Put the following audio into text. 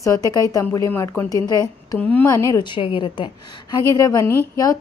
ಸೌತೆಕಾಯಿ ತಂಬುಳಿ ಮಾಡ್ಕೊಂಡು ತಿಂದರೆ ತುಂಬಾ ರುಚಿಯಾಗಿರುತ್ತೆ. ಹಾಗಿದ್ರೆ ಬನ್ನಿ ಯಾವ